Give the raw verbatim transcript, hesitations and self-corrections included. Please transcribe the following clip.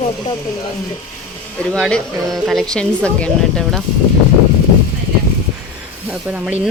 ഒരുപാട് കളക്ഷൻസ് ഒക്കെ ഉണ്ട് കേട്ടോ ഇവിടെ. അപ്പോൾ നമ്മൾ ഇന്ന്.